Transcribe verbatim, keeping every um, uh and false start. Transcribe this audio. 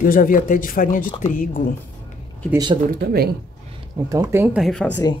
Eu já vi até de farinha de trigo, que deixa duro também. Então tenta refazer.